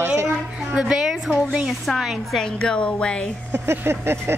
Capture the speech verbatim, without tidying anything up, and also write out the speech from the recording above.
The bear's holding a sign saying, "Go away."